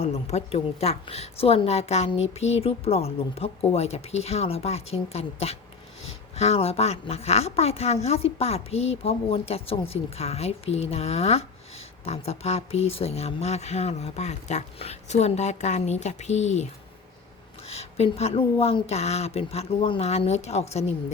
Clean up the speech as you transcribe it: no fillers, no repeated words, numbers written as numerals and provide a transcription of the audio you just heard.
หลวงพ่อจงจ้ะส่วนรายการนี้พี่รูปหล่อหลวงพ่อกลวยจ้ะพี่500 บาทเช่นกันจ้ะ500 บาทนะคะปลายทาง50 บาทพี่พร้อมโอนจัดส่งสินค้าให้ฟรีนะ ตามสภาพพี่สวยงามมาก500 บาทจ้ะส่วนรายการนี้จ้ะพี่ เป็นพระร่วงจ้าเป็นพระร่วงนะเนื้อจะออกสนิม